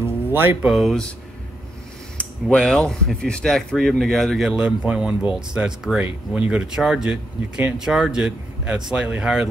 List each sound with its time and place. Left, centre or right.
0.0 s a sound: right
0.6 s speech: centre
2.5 s speech: centre